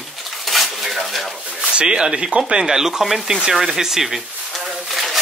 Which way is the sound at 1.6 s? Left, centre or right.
Right.